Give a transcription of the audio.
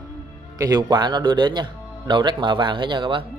Cái hiệu quả nó đưa đến nha. Đầu rách mạ vàng hết nha các bác.